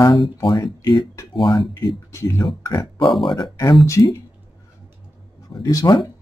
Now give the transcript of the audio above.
1.818 kilogram. What about the mg for this one?